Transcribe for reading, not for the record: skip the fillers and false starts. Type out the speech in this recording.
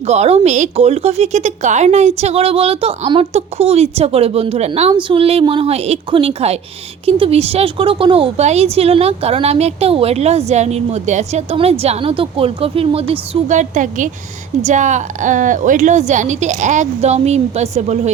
গরমে cold coffee খেতে কার না ইচ্ছা করে বলো তো? আমার তো খুব ইচ্ছা করে বন্ধুরা, নাম শুনলেই মনে হয় এক্ষুনি খাই, কিন্তু বিশ্বাস করো কোনো উপায়ই ছিল না, কারণ আমি একটা ওয়েট লস জার্নির মধ্যে আছি। আর তোমরা জানো তো কোল্ড কফির মধ্যে সুগার থাকে, যা ওয়েট লস জার্নিতে একদমই ইম্পসিবল হয়ে।